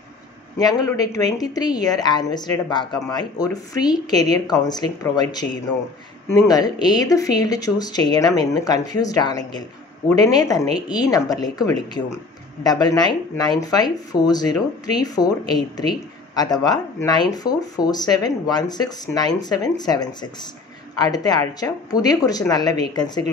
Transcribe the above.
ഞങ്ങളുടെ 23 ഇയർ ആനിവേഴ്സറിയുടെ ഭാഗമായി ഒരു free career counselling provide ചെയ്യുന്നു. നിങ്ങൾ ഏത് ഫീൽഡ് ചൂസ് ചെയ്യണമെന്ന് കൺഫ്യൂസ്ഡ് ആണെങ്കിൽ ഉടനെ തന്നെ ഈ നമ്പറിലേക്ക് വിളിക്കൂ: 9995403483 അഥവാ 9447169776. അടുത്ത ആഴ്ച പുതിയ കുറച്ച് നല്ല വേക്കൻസികൾ.